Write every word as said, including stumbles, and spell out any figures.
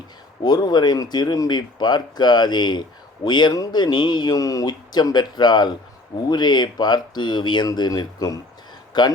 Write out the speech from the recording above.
ஒருவரையும் திரும்பி பார்க்காதே. உயர்ந்து நீயும் உச்சம் பெற்றால் ஊரே பார்த்து வியந்து நிற்கும். கண்.